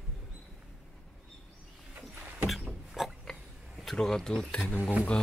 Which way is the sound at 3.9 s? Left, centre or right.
Centre.